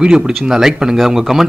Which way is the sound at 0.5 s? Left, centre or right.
Centre.